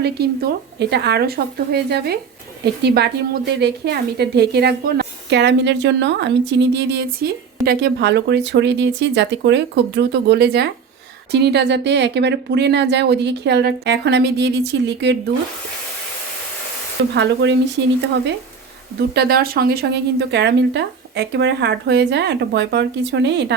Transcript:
কিন্তু এটা আরও শক্ত হয়ে যাবে। একটি বাটির মধ্যে রেখে আমি এটা ঢেকে রাখবো। ক্যারামেলের জন্য আমি চিনি দিয়ে দিয়েছি। এটাকে ভালো করে ছড়িয়ে দিয়েছি যাতে করে খুব দ্রুত গলে যায়। চিনিটা যাতে একেবারে পুড়ে না যায় ওইদিকে খেয়াল রাখ। এখন আমি দিয়ে দিচ্ছি লিকুইড দুধ। ভালো করে মিশিয়ে নিতে হবে। দুধটা দেওয়ার সঙ্গে সঙ্গে কিন্তু ক্যারামেলটা একেবারে হার্ড হয়ে যায়। এটা ভয় পাওয়ার কিছু নেই। এটা।